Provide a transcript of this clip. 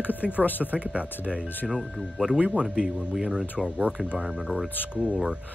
A good thing for us to think about today is, what do we want to be when we enter into our work environment or at school or